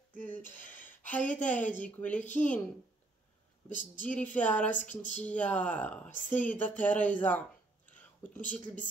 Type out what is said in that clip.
حياتها هذيك. ولكن باش ديري فيها راسك نتيا السيدة تيريزا وتمشي تلبسي.